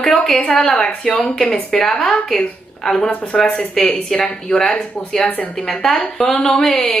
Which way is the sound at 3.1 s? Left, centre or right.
Left.